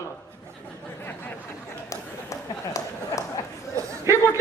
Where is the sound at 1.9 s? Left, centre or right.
Left.